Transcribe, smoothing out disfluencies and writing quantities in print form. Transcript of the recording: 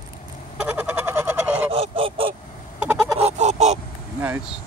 Be nice.